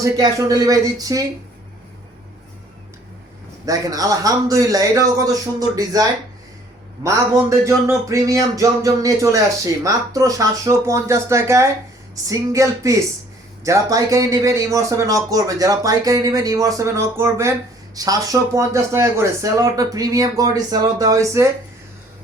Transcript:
Cash on delivery দিচ্ছি। দেখেন, আলহামদুলিল্লাহ, এটাও কত সুন্দর ডিজাইন। মা বোনদের জন্য প্রিমিয়াম জমজম নিয়ে চলে আসছি মাত্র 750 টাকায় সিঙ্গেল পিস। যারা পাইকারি নেবেন, ইমো হোয়াটসঅ্যাপে নক করবেন। যারা পাইকারি নেবেন, ইমো হোয়াটসঅ্যাপে নক করবেন। 750 টাকা করে। সেলোয়ারটা প্রিমিয়াম কোয়ালিটি সেলোয়ার দেওয়া হয়েছে।